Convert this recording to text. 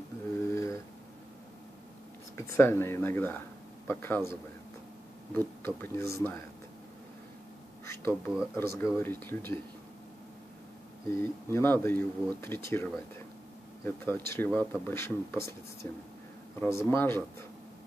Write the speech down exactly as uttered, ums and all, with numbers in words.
Э, специально иногда показывает, будто бы не знает, чтобы разговорить людей. И не надо его третировать. Это чревато большими последствиями. Размажет.